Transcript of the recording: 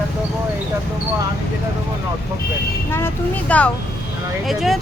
দেবো, এইটা দেবো, আমি যেটা দেবো না ঠকবে না। না না, তুমি দাও। এই জন্য।